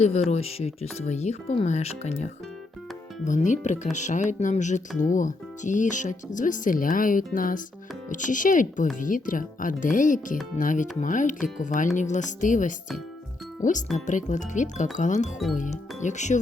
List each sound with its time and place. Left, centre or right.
0.0 s speech: left
3.2 s speech: left
13.9 s speech: left